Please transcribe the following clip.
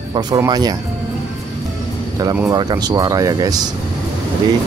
Performanya dalam mengeluarkan suara ya guys. Jadi.